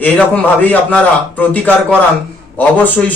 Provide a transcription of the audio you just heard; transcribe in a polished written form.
এইরকম ভাবেই আপনারা প্রতিকার করান, অবশ্যই।